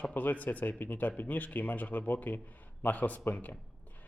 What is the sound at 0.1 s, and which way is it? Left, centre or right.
Speech, left.